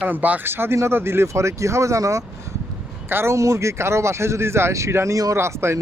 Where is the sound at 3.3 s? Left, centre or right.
Right.